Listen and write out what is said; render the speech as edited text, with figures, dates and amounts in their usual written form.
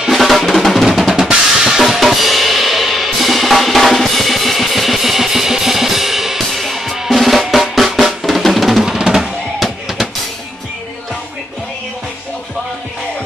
(no speech)